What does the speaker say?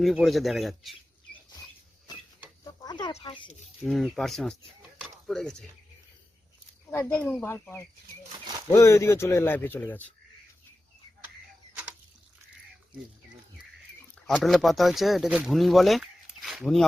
চিংড়ি পড়েছে দেখা যাচ্ছে। পার্শে মাছ পড়ে গেছে। ওই ওইদিকে চলে লাইফে চলে গেছে। আটলে পাতা হয়েছে, এটাকে ঘুনি বলে, ঘুনি।